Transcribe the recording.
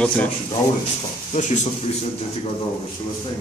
სახლში გაურეცხა და 651 გადაუღე სულას და.